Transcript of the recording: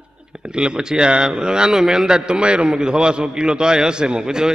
એટલે પછી આનો મેં અંદાજ તો માર્યો, મેં કીધું 125 કિલો તો આ હશે. મેં કીધું.